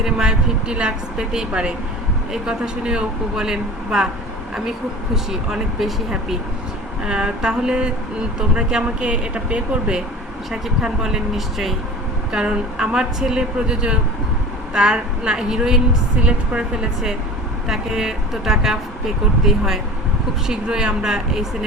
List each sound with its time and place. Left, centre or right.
0.0 s a woman's voice: centre
5.1 s a woman's voice: centre
12.3 s a woman's voice: centre